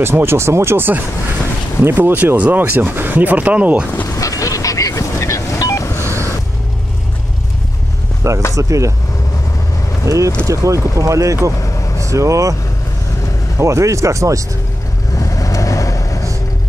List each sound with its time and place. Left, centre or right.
0.0 s speech: right; by 3.8 s centre
4.1 s a sound: left
5.9 s vehicle: right
8.2 s speech: right
10.0 s speech: right
13.6 s speech: right
15.1 s vehicle: left